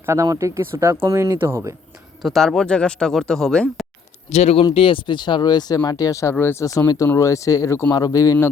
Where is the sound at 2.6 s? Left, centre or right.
Centre.